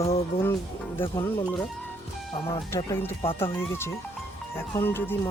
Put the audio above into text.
দেখুন বন্ধুরা, আমার ট্র্যাপটা কিন্তু পাতা হয়ে গেছে। এখন যদি